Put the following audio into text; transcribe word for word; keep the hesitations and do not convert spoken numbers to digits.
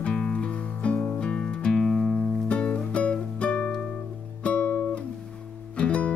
(no speech)